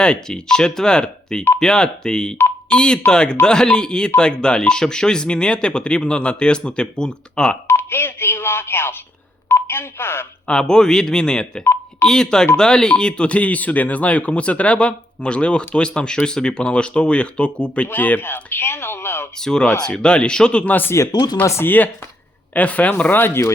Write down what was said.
Третій, четвертий, п'ятий і так далі, і так далі. Щоб щось змінити, потрібно натиснути пункт А. Busy lockout. Confirm. Або відмінити. І так далі, і туди, і сюди. Не знаю, кому це треба. Можливо, хтось там щось собі поналаштовує, хто купить Welcome. Channel mode. цю рацію. Далі, що тут у нас є? Тут у нас є FM радіо.